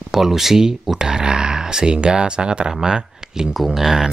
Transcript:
polusi udara, sehingga sangat ramah lingkungan.